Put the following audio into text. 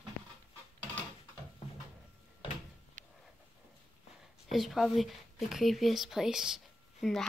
This is probably the creepiest place in the